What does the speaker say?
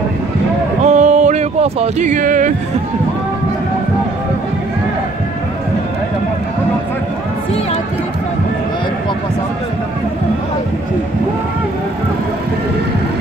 On n'est pas fatigué. Si, il y a un téléphone. Ouais, pourquoi pas ça.